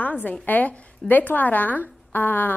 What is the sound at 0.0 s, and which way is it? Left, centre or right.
A woman's voice, left.